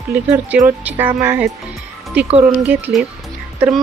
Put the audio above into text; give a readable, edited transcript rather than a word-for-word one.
आपली घरची रोजची कामं आहेत ती करून घेतली. तर.